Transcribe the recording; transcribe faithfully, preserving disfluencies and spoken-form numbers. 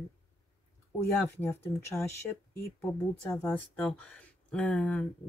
ujawnia w tym czasie i pobudza Was do